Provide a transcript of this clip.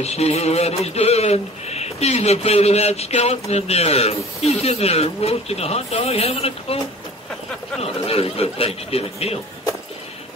See what he's doing. He's afraid of that skeleton in there. He's in there roasting a hot dog, having a Coke. Not a very good Thanksgiving meal.